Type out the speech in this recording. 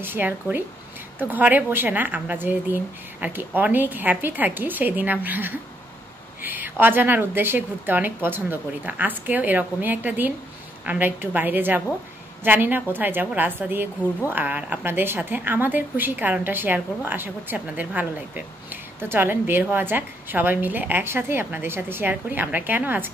Share করি। তো ঘরে বসে না, আমরা যেদিন আর কি অনেক হ্যাপি থাকি সেই দিন আমরা অজানার উদ্দেশ্যে ঘুরতে অনেক পছন্দ করি। তো আজকেও এরকমই একটা দিন, আমরা একটু বাইরে যাব, জানি না কোথায় যাব, রাস্তা দিয়ে ঘুরবো আর আপনাদের সাথে আমাদের খুশির কারণটা শেয়ার করব। আশা করছি আপনাদের ভালো লাগবে। তো চলেন বের হওয়া যাক, সবাই মিলে একসাথেই আপনাদের সাথে শেয়ার করি আমরা কেন আজকে।